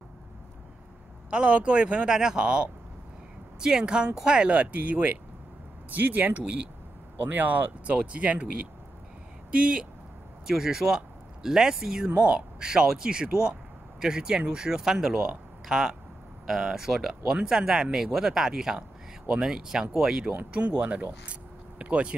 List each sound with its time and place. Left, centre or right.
1.3 s speech: right
2.0 s speech: centre
4.5 s speech: right
9.5 s speech: right
10.4 s speech: centre
12.2 s speech: right
20.2 s speech: right